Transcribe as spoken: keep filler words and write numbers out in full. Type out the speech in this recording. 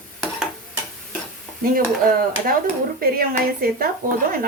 நீங்கள் அதாவது ஒரு பெரிய வெங்காயம் சேர்த்தா போதும்.